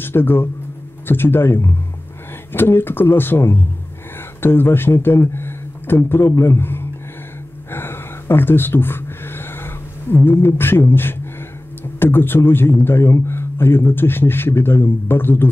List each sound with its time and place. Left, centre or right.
0.0 s a man's voice: left
7.7 s a sound: left
10.4 s speech: left